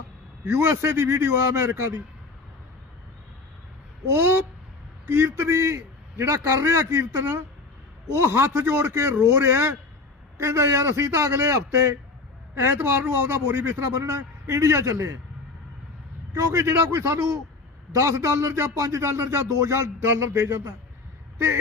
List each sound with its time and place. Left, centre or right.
0.5 s speech: right
4.1 s a man's voice: right
16.3 s speech: right